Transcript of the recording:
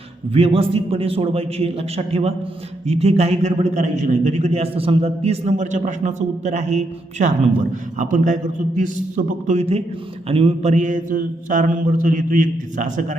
व्यवस्थितपणे सोडवायची आहे, लक्षात ठेवा. इथे काही गडबड करायची नाही. कधी कधी असतं, समजा 30 नंबरच्या प्रश्नाचं उत्तर आहे 4 नंबर, आपण काय करतो, 30चं बघतो इथे आणि पर्यायाचं 4 नंबरचं लिहितो 31, असं करायचं.